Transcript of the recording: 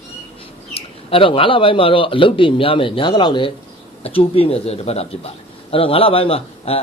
အဲ့တော့5လပိုင်းမှာတော့အလုပ်တွေများမယ်များသလောက်လည်းအကျိုးပေးမယ်ဆိုတဲ့တပတ်တာဖြစ်ပါတယ်။အဲ့တော့5လပိုင်းမှာ